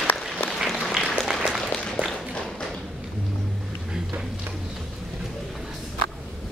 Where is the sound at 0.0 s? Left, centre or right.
Left.